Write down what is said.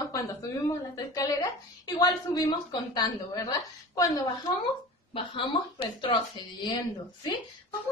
Cuando subimos las escaleras, igual subimos contando, ¿verdad? Cuando bajamos, bajamos retrocediendo, ¿sí? Vamos.